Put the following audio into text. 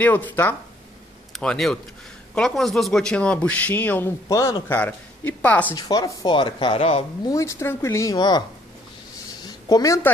Neutro, tá? Ó, neutro. Coloca umas duas gotinhas numa buchinha ou num pano, cara, e passa de fora a fora, cara, ó, muito tranquilinho, ó. Comenta.